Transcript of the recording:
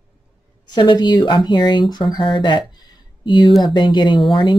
Some of you, I'm hearing from her that you have been getting warning.